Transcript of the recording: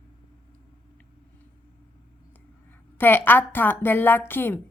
베아타 멜라킴.